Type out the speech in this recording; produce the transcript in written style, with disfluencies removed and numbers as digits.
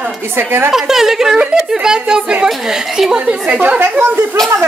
Y se queda callada. Look at her mouth open. She Dice, yo tengo un diploma de